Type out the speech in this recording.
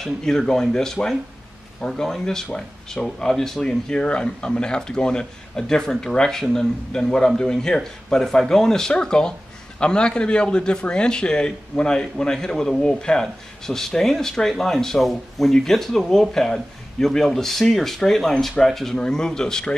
Either going this way or going this way. So obviously in here, I'm going to have to go in a different direction than what I'm doing here. But if I go in a circle, I'm not going to be able to differentiate when I hit it with a wool pad. So stay in a straight line. So when you get to the wool pad, you'll be able to see your straight line scratches and remove those straight